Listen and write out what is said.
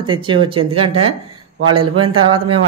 తెచ్చేయవచ్చు. ఎందుకంటే వాళ్ళు వెళ్ళిపోయిన తర్వాత మేము.